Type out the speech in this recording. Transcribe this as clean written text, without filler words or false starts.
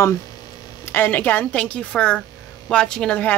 And again, thank you for watching another